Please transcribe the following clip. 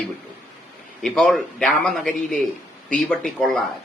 കൈവിട്ടു. ഇപ്പോൾ രാമനഗരിയിലെ തീവട്ടിക്കൊള്ള